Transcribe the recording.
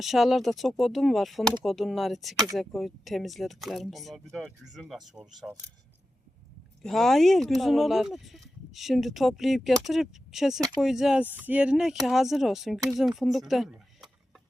Aşağılarda çok odun var. Fındık odunları çıkacak o temizlediklerimiz. Onlar bir daha güzün nasıl olursa alacağız. Hayır, güzün olur mu? Şimdi toplayıp getirip kesip koyacağız yerine ki hazır olsun. Güzün fındık da Çürür mü?